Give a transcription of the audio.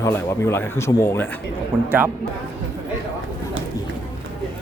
ท่าไหร่วะมีเวลาแค่ครึ่งชั่วโมงแหละขอบคุณครับ